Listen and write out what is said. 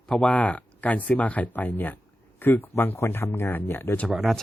เพราะว่าการซื้อมาขายไปเนี่ย คือบางคนทำงานเนี่ย โดยเฉพาะราช